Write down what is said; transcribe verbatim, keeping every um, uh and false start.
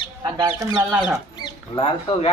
આ દાળ ચમ લાલ લાલ હા? લાલ તો.